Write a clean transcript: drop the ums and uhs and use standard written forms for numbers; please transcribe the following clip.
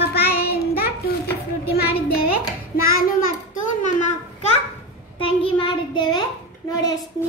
ಪಪಾಯಿಂದ tutti Frooti ಮಾಡಿದ್ದೇವೆ. ನಾನು ಮತ್ತು ನಮ್ಮ ಅಕ್ಕ ತಂಗಿ ಮಾಡಿದ್ದೇವೆ. ನೋಡಿ ಎಷ್ಟು.